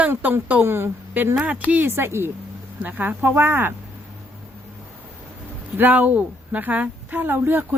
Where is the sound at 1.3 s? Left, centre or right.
Right.